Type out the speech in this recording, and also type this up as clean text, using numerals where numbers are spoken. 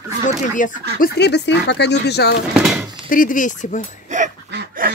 Смотрим вес. Быстрее, быстрее, пока не убежала. 3200 был.